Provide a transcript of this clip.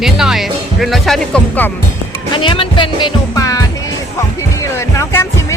นิดหน่อยเป็นรสชาติที่กลมกล่อม อันนี้มันเป็นเมนูปลาที่ของที่นี่เลยน้องแก้มชิมไหม